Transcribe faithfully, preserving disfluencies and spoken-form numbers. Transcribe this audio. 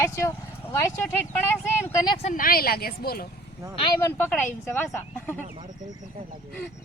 વાસ્યો વાસ્યો ઠેઠ પણ છે ને કનેક્શન આય લાગે છે, બોલો. આય મને પકડાયું છે વાસા. મારું કનેક્શન ક્યાં લાગે?